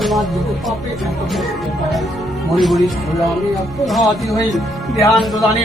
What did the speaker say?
পাপে এত কষ্ট পাই। মরি মরি আমি আত্মঘাতী হই দেহান্ত দানে।